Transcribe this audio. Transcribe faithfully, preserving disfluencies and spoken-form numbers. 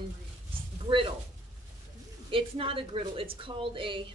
Griddle. It's not a griddle. It's called a.